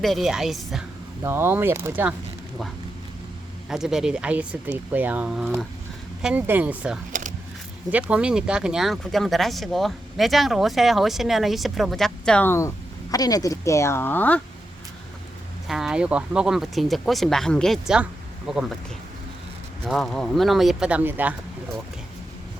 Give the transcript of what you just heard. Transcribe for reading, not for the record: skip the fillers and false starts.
라즈베리 아이스 너무 예쁘죠? 이거 라즈베리 아이스도 있고요. 펜댄스. 이제 봄이니까 그냥 구경들 하시고 매장으로 오세요. 오시면 20% 무작정 할인해 드릴게요. 자, 요거 모건부티 이제 꽃이 만개했죠? 모건부티 너무너무 예쁘답니다. 이렇게.